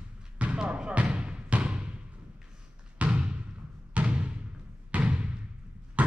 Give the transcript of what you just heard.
Sharp, sharp.